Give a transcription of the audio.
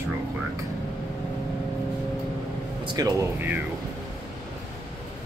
Real quick. Let's get a little view.